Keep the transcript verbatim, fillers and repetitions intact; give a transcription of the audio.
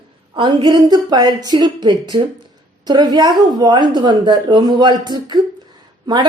அங்கிருந்து பயிற்சிகள் பெற்று துறவியாக வாழ்ந்து வந்த ரோமுவால்ட்டிற்கு மட.